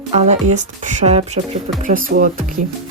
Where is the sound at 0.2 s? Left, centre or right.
Right.